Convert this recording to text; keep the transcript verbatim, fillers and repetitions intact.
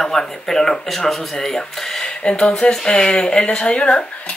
Guarde, pero no, eso no sucede ya. Entonces, eh, él desayuna.